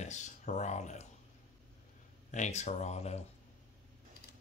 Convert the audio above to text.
Geraldo. Thanks, Geraldo.